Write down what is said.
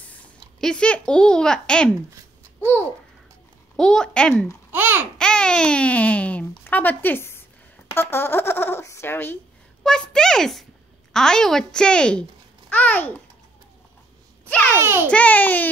Is it O or M? O. O M. M. M. How about this? Oh, sorry. What's this? I or J? I. J. J.